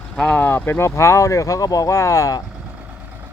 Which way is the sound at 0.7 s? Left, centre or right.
Left.